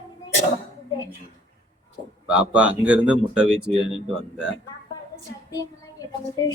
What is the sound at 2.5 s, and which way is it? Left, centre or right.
Speech, centre.